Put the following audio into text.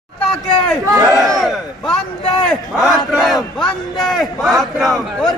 के वंदे मातरम, वंदे मातरम।